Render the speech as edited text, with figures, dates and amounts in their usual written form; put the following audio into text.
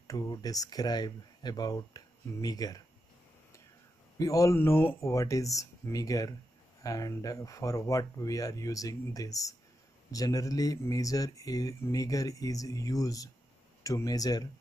To describe about Megger. We all know what is Megger and for what we are using this. Generally, Megger is used to measure.